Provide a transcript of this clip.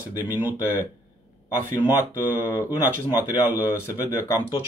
De minute a filmat, în acest material se vede cam tot.